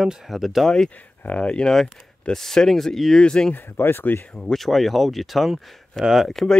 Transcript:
The day, you know, the settings that you're using, basically which way you hold your tongue. It can be